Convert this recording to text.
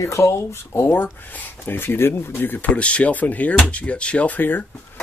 Your clothes, or if you didn't, you could put a shelf in here, but you got shelf here.